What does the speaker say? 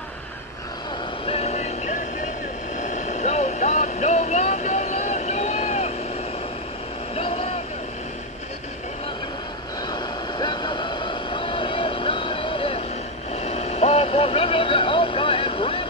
They rejected him. So God no longer loves the world. No longer. That the love of God is not in him. Oh, for oh, God has.